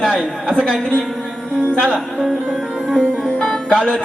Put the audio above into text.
नाही, असं काहीतरी. चला काल.